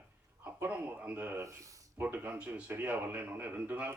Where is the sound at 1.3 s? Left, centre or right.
Right.